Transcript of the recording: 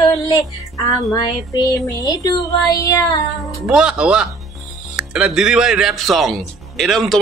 চলে আমায় প্রেমে ডুবাইয়া। বাহ বাহ, এটা দিদিভাই র্যাপ সং। এরকম।